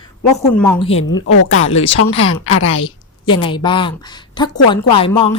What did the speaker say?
ว่าคุณมองเห็นโอกาสหรือช่องทางอะไรยังไงบ้าง ถ้าขวนขวายมอง